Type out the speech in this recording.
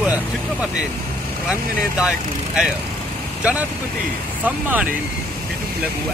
චිත්‍රපටයෙන් රංගනයේ දායක වුණු ඇය ජනාධිපති සම්මානයෙන් පිදුම් ලැබූ.